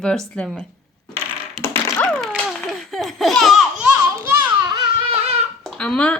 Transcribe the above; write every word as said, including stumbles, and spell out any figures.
Birds'le mi? Yeah, yeah, yeah. Ama.